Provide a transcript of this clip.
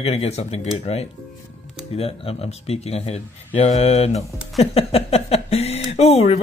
We're gonna get something good, right? See that? I'm speaking ahead. Yeah, no. Ooh,